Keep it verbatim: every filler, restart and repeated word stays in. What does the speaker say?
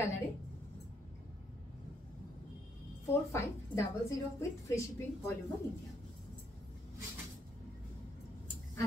কালারে four five double zero with free shipping all over India.